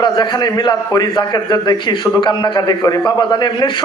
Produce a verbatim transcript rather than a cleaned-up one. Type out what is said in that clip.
যেখানে মিলাদ পড়ি, জাকেরদের দেখি শুধু কান্নাকাটি করি। বাবা জানি এমনি।